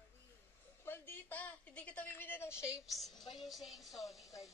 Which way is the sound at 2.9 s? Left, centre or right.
Centre.